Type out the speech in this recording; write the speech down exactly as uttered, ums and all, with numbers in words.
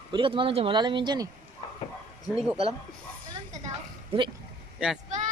Pwede ka tumalon dyan, malalim yan dyan eh. Maligo ka lang. Talon ka daw. Dali. Yan.